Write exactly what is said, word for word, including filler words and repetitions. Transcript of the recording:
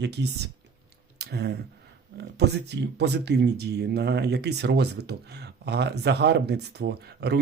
Якісь е, позитив, позитивні дії, на якийсь розвиток, а загарбництво,